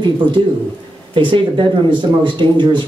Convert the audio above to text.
People do. They say the bedroom is the most dangerous.